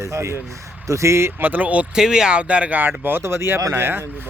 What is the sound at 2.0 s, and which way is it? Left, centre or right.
Speech, centre.